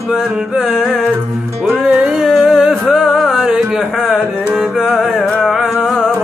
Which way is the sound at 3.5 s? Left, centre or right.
Centre.